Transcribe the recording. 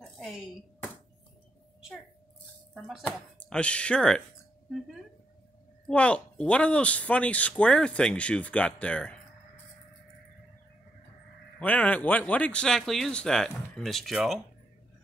A shirt for myself. A shirt? Mm-hmm. Well, what are those funny square things you've got there? Wait a minute, what exactly is that, Miss Joe?